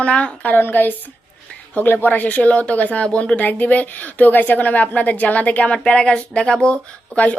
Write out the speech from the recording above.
না, কারণ গাইস হগলে পড়া শেষ হলো। তো গাইস আমার বন্ধু ঢাক দিবে। তো গাইস এখন আমি আপনাদের জানলা থেকে আমার প্যারা গাছ দেখাবো গাইস।